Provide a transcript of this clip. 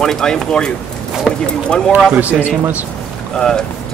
I implore you, I want to give you one more opportunity. Was?